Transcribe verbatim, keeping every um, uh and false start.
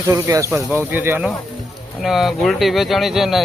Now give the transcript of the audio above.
રૂપિયા આસપાસ ભાવ થયો છે આનો. અને ગુલટી વેચાણી છે ને.